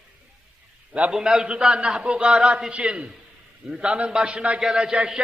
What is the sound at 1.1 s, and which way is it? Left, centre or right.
A man's voice, centre.